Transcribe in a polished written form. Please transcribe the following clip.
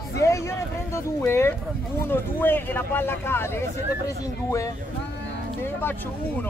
Se io ne prendo due, 1, 2 e la palla cade, siete presi in due. Se io faccio 1,